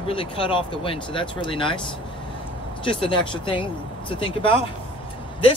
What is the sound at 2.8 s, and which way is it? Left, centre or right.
Speech, centre.